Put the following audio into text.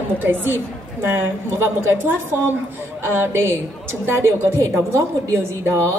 Một cái dịp mà và một cái platform để chúng ta đều có thể đóng góp một điều gì đó.